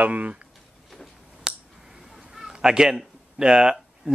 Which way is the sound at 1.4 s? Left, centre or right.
Centre.